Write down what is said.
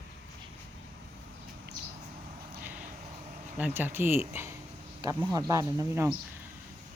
หลังจากที่ กลับมาฮอดบ้านแล้วเนาะพี่น้อง